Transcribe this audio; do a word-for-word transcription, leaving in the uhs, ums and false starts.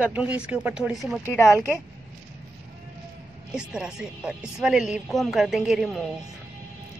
कर दूंगी इसके ऊपर थोड़ी सी मिट्टी डाल के इस तरह से, और इस वाले लीव को हम कर देंगे रिमूव।